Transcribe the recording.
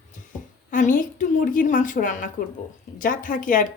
আমি একটু মুরগির মাংস রান্না করব, যা থাকে আর।